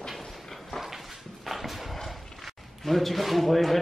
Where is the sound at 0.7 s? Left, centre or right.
Centre.